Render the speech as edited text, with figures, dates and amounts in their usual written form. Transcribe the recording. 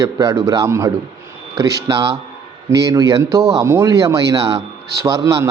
చెప్పాడు బ్రాహ్మడు. కృష్ణ, నేను ఎంతో అమూల్యమైన స్వర్ణ